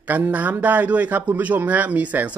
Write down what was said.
กันน้ำได้ด้วยครับคุณผู้ชมฮะมีแสงส